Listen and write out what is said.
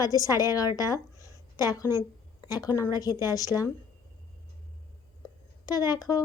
বাজে 11:30। তো এখন এখন আমরা খেতে আসলাম। তো দেখো।